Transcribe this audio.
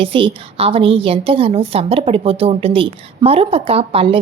అవని ఎంతగానో సంబరపడిపోతూ ఉంటుంది. మరోపక్క పల్లవి.